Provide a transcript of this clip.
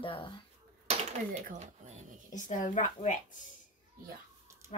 What is it called? It's the Rugrats. Yeah.